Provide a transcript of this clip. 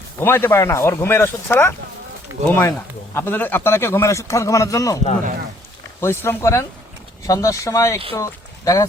ঘুমাইতে পারে না, ওর ঘুমের ওষুধ ছাড়া ঘুমায় না। আপনারা কি ঘুমের ওষুধ খান ঘুমানোর জন্য? পরিশ্রম করেন, সন্ধ্যার সময় একটু দেখা।